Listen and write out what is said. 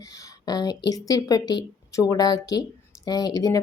ഇസ്തിരിപ്പെട്ടി ചൂടാക്കി ഇതിന്റെ.